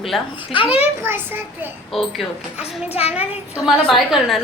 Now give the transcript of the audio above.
अरे, मी फसत आहे. Okay okay. आज मी जाणार आहे. तुम्हाला बाय करणार.